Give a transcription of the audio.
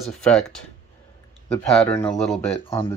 Affect the pattern a little bit on the